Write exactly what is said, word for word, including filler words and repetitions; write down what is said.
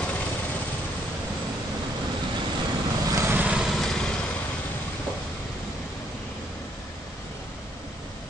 (no speech)